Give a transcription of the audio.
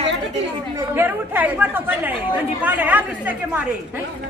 फिर उठाई वो तो पहले डंडी पाड़े हम इससे के मारे।